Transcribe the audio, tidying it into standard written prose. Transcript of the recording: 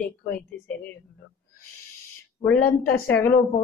ఎక్కువైతే శరీరంలో ఒళ్ళంతా సెగలు.